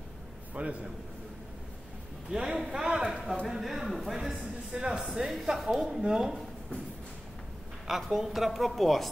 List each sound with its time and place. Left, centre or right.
0.6 s a man's voice: right
2.3 s speech: centre
7.8 s a woman's voice: centre